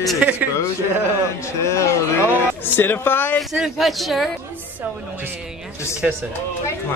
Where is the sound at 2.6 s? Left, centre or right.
Left.